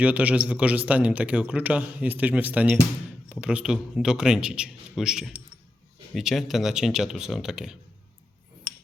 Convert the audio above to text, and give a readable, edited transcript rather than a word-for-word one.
Chodzi o to, że z wykorzystaniem takiego klucza jesteśmy w stanie po prostu dokręcić. Spójrzcie. Widzicie? Te nacięcia tu są takie.